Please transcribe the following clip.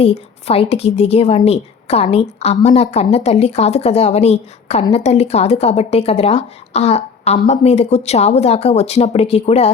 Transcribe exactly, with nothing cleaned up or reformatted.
ఫైట్కి దిగేవాణ్ణి. కానీ అమ్మ నా కన్న తల్లి కాదు కదా అవని. కన్న తల్లి కాదు కాబట్టే కదరా ఆ అమ్మ మీదకు చావు దాకా వచ్చినప్పటికీ కూడా.